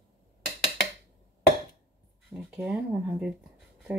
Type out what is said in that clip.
Again, 130.